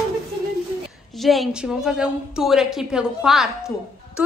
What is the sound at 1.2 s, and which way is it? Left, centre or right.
A woman's voice, centre.